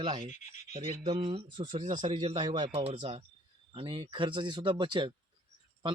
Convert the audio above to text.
आहे. तर एकदम सुसज्जित असा रिझल्ट आहे वायपावरचा आणि खर्चाची सुद्धा बचत.